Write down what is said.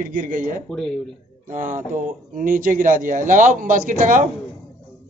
गिर गई है। हाँ, तो नीचे गिरा दिया है। लगाओ बास्केट लगाओ।